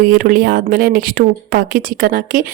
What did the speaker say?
ಈರುಳ್ಳಿ ಆದಮೇಲೆ ನೆಕ್ಸ್ಟು ಉಪ್ಪು ಹಾಕಿ, ಚಿಕನ್ ಹಾಕಿ.